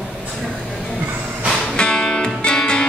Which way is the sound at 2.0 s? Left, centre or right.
Centre.